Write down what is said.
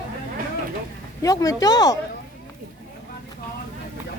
ยกไหมโจ้